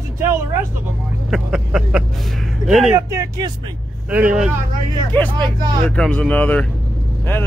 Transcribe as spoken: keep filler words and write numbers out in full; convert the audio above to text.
And tell the rest of them. The guy up there kissed me. Anyway, Right here. He kissed me. Here comes another. That